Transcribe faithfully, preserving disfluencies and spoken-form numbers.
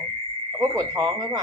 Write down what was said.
อาโป้ปวดท้องหรือเปล่า?